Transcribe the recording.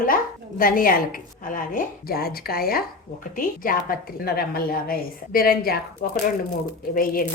ధనియాలకి, అలాగే జాజికాయ 1, జాపత్రి రెమ్మలాగా వేసాను, బిరంజాకు 1 2 3 వేయండి.